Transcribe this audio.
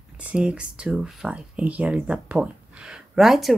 6, 2, 5, and here is the point, right? So